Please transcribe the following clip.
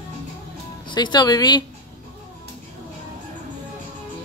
Stay still, baby.